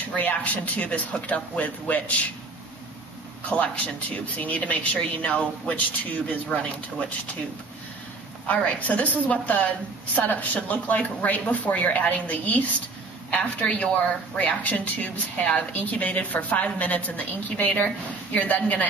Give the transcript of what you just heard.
Reaction tube is hooked up with which collection tube. So you need to make sure you know which tube is running to which tube. All right, so this is what the setup should look like right before you're adding the yeast. After your reaction tubes have incubated for 5 minutes in the incubator, you're then going to